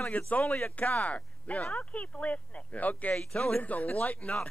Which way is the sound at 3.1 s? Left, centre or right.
Centre.